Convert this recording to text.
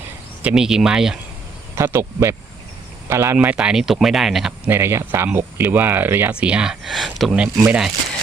จะมีกิ่งไม้อยู่ ถ้าตกแบบ balance ไม้ตายนี้ตกไม่ได้นะครับ ในระยะ 36 หรือว่าระยะ 45 ตกไม่ได้